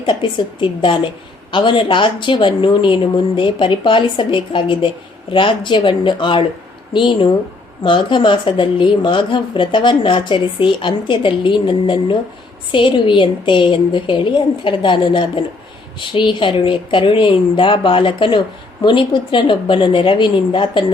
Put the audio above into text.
ತಪಿಸುತ್ತಿದ್ದಾನೆ. ಅವನ ರಾಜ್ಯವನ್ನು ನೀನು ಮುಂದೆ ಪರಿಪಾಲಿಸಬೇಕಾಗಿದೆ. ರಾಜ್ಯವನ್ನು ಆಳು. ನೀನು ಮಾಘಮಾಸದಲ್ಲಿ ಮಾಘ ವ್ರತವನ್ನಾಚರಿಸಿ ಅಂತ್ಯದಲ್ಲಿ ನನ್ನನ್ನು ಸೇರುವಿಯಂತೆ ಎಂದು ಹೇಳಿ ಅಂತರ್ಧಾನನಾದನು. ಶ್ರೀಹರಿ ಕರುಣೆಯಿಂದ ಬಾಲಕನು ಮುನಿಪುತ್ರನೊಬ್ಬನ ನೆರವಿನಿಂದ ತನ್ನ